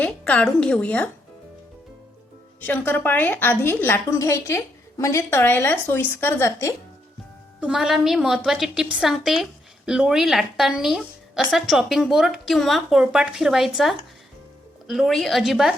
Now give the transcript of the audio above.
काढून घेऊया. शंकरपाळे आधी लाटून घ्यायचे, म्हणजे तळायला सोयीस्कर जाते. तुम्हाला मी महत्त्वाची टिप्स सांगते. लोळी लाटताना असा चॉपिंग बोर्ड किंवा पोळपाट फिरवायचा. लोळी अजिबात.